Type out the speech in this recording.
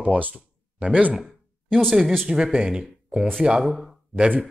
Propósito, não é mesmo? E um serviço de VPN confiável deve